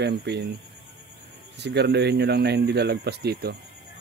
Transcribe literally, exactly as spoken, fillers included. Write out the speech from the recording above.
Yung pin. Sisiguraduhin nyo lang na hindi lalagpas dito.